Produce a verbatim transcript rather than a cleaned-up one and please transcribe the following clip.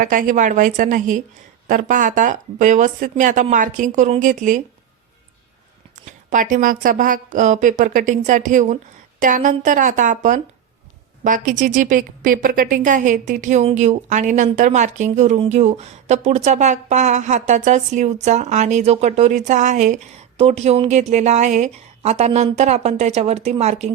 काही वाढवायचं नाही. तर पहा, आता व्यवस्थित मी आता मार्किंग करून घेतली पाठीमागचा भाग पेपर कटिंगचा ठेवून. त्यानंतर आता आपण बाकीची जी पे पेपर कटिंग आहे ती ठेवून घेऊ आणि नंतर मार्किंग करून घेऊ. तर पुढचा भाग पहा, हाताचा स्लीवचा आणि जो कटोरीचा आहे तो ठेवून घेतलेला आहे. आता नंतर आपण त्याच्यावरती मार्किंग.